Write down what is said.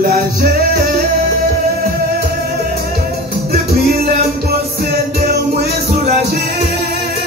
Depi lè m posede w mwen soulaje.